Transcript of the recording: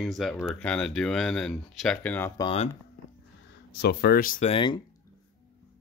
Things that we're kind of doing and checking up on. So first thing,